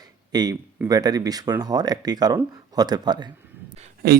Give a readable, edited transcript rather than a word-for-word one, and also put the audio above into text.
এই ব্যাটারি বিস্ফোরণ হওয়ার একটি কারণ হতে পারে। এই।